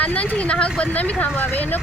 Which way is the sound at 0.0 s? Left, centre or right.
Left.